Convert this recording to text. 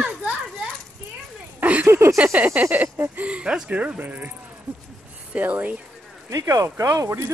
My gosh, that scared me. That scared me. Silly. Nico, go. What are you doing?